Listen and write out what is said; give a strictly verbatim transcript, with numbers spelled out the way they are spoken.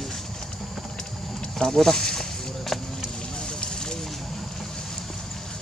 តោះបូតោះ។